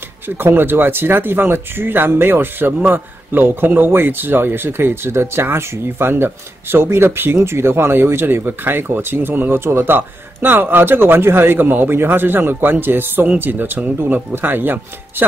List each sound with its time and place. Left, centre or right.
0.4 s speech: right